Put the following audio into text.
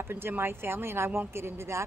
Happened in my family, and I won't get into that.